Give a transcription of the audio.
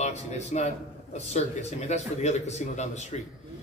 Boxing. It's not a circus. I mean, that's for the other casino down the street.